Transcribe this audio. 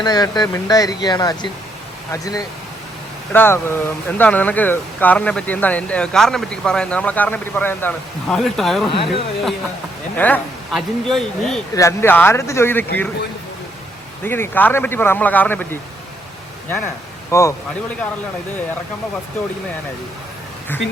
കേട്ട് മിണ്ടായിരിക്കുകയാണ് അജിൻ. അജിന് എടാ, എന്താണ് നിനക്ക് കാറിനെ പറ്റി, എന്താണ് എന്റെ കാറിനെ പറ്റി പറയാൻ, നമ്മളെ കാറിനെ പറ്റി പറയാൻ എന്താണ്? നാല് ടയറുണ്ട്. ഏ? അജിൻ ജോയ്, നീ രണ്ട് ആരടുത്ത് ചോദിക്കുന്നത്? കീറി നീ കാറിനെ പറ്റി പറ, നമ്മളെ കാറിനെ പറ്റി. ഞാനാ? ഓ. അടിപൊളി കാറല്ലാണ് ഇത്. ഇറക്കുമ്പോ ഫസ്റ്റ് ഓടിക്കുന്ന ഞാനായിരിക്കും.